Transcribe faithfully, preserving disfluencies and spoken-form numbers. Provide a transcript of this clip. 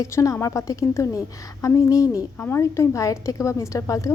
দেখছো না, আমার পাতে কিন্তু নেই, আমি নিইনি। আমার একটু আমি ভাইয়ের থেকে বা মিস্টার পাল থেকে।